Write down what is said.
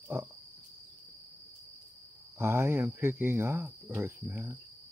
I am picking up, Earthman.